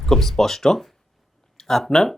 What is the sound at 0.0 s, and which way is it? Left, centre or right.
Speech, centre.